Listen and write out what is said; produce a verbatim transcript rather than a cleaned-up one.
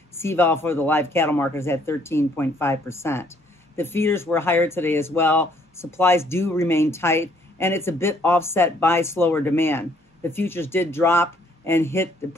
C V O L for the live cattle market is at thirteen point five percent. The feeders were higher today as well. Supplies do remain tight, and it's a bit offset by slower demand. The futures did drop and hit the